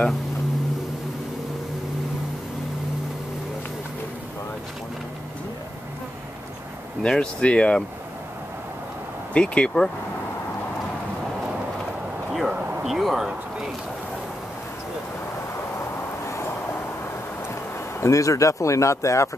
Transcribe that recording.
And there's the beekeeper. You are a bee. And these are definitely not the African.